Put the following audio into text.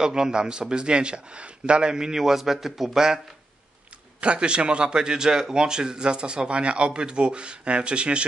Oglądamy sobie zdjęcia. Dalej mini USB typu B. Praktycznie można powiedzieć, że łączy zastosowania obydwu wcześniejszych.